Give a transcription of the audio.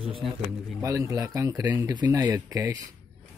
Khususnya Grand Livina. Paling belakang Grand Livina ya guys.